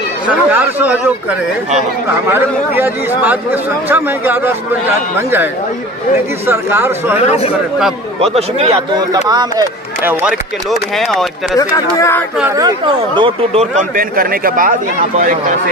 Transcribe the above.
सरकार सहयोग करे तो हमारे मुखिया जी इस बात के सक्षम है कि आदर्श पंचायत बन जाए, लेकिन सरकार सहयोग करे तब। बहुत बहुत शुक्रिया। तो तमाम वर्ग के लोग हैं और एक तरह से door to door campaign करने के बाद यहाँ पर एक तरह से।